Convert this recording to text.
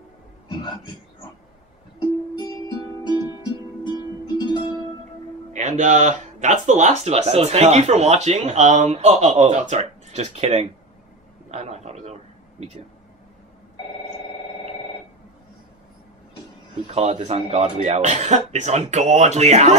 Good night, baby girl. And that's The Last of Us. So thank you for watching. Oh, sorry. Just kidding. I know, I thought it was over. Me too. We call it this ungodly hour. This ungodly hour.